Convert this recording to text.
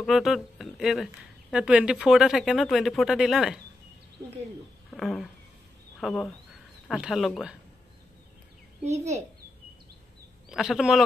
চকলেটত 24টা থাকে ন? 24টা দিলা নাই? দিলো। অঁ, হ'ব, আঠা লগোৱা। নিজে। আঠাটো মই।